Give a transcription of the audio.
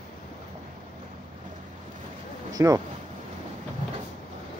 شنو؟